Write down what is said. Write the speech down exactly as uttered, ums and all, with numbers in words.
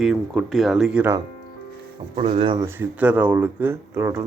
கொட்டி அழுகிறாள். அப்பொழுது அந்த சித்தர் அவளுக்கு தொடர்ந்து.